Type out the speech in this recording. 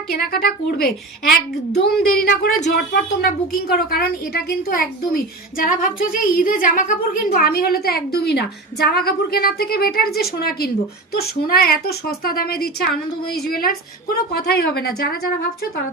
কেনাকাটা করবে, একদম দেরি না করে ঝটপট তোমরা বুকিং করো, কারণ এটা কিন্তু একদমই, যারা ভাবছো যে ঈদে জামা কাপড় কিনবো, আমি হলে তো একদমই না, জামা কাপড় কেনার থেকে বেটার যে সোনা কিনবো। তো সোনা এত সস্তা দামে দিচ্ছে আনন্দময়ী জুয়েলার্স, কোনো কথাই হবে না। যারা যারা ভাবছো তারা।